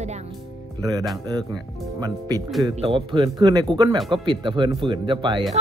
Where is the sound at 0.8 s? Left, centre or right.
Centre.